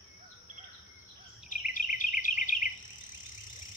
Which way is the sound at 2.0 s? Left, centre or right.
Centre.